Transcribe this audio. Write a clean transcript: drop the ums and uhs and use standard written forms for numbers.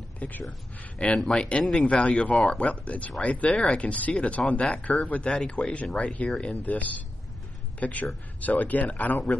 Picture. And my ending value of R, well, it's right there. I can see it. It's on that curve with that equation right here in this picture. So again, I don't really